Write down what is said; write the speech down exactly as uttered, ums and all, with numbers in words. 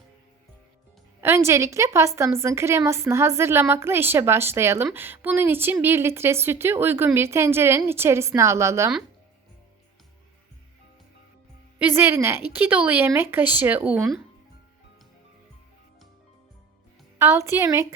Öncelikle pastamızın kremasını hazırlamakla işe başlayalım. Bunun için bir litre sütü uygun bir tencerenin içerisine alalım. Üzerine iki dolu yemek kaşığı un, altı yemek